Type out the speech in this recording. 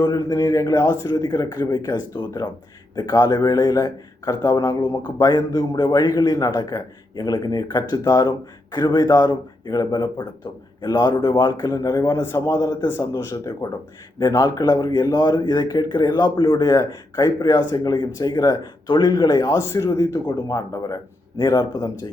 நீர் எங்களை ஆசீர்வதிக்கிற கிருபைக்காய் ஸ்தோத்திரம். இந்த காலை வேளையில் கர்த்தாவை, நாங்கள் உமக்கு பயந்து உம்முடைய வழிகளில் நடக்க எங்களுக்கு நீர் கற்றுத்தாரும், கிருபை தாரும், எங்களை பலப்படுத்தும். எல்லாருடைய வாழ்க்கையிலும் நிறைவான சமாதானத்தை, சந்தோஷத்தை கொடும். இந்த நாட்கள் அவர்கள் எல்லாரும் இதை கேட்கிற எல்லா பிள்ளையுடைய கைப்பிரயாசங்களையும் செய்கிற தொழில்களை ஆசீர்வதித்து கொடும். ஆண்டவரை, நீர் அற்புதம் செய்யும்.